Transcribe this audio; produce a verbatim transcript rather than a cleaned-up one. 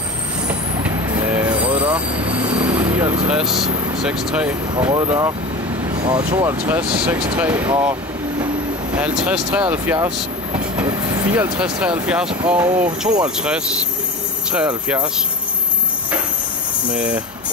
Med røde dør. fireoghalvtreds seks tre og røde dør. Og tooghalvtreds seks tre og halvtreds treoghalvfjerds, fireoghalvtreds treoghalvfjerds og tooghalvtreds treoghalvfjerds med.